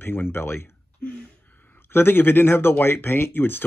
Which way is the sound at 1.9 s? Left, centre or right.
Left.